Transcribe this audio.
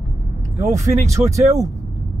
The old Phoenix Hotel.